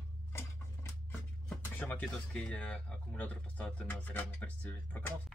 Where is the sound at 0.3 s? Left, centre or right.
Centre.